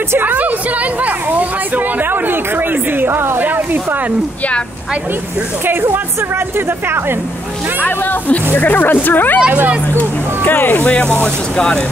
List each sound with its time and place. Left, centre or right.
0.2 s speech: right
3.0 s a sound: right
8.5 s speech: left
9.5 s speech: right
9.9 s speech: left
10.9 s speech: left
11.5 s speech: centre